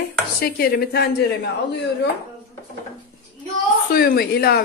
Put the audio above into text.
Şekerimi tencereme alıyorum. Suyumu ilave